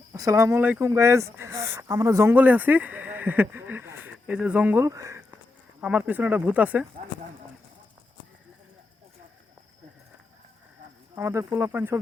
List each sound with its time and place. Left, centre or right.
0.1 s speech: centre
11.1 s speech: centre